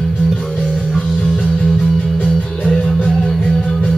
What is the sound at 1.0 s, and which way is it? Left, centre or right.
Music, left.